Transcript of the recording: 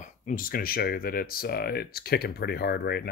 I'm just going to show you that it's kicking pretty hard right now.